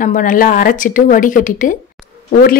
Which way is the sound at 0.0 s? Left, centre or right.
Left.